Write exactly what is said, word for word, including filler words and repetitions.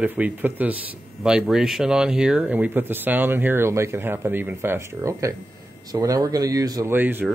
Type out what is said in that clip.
If we put this vibration on here and we put the sound in here, it'll make it happen even faster. Okay, so now we're gonna use a laser.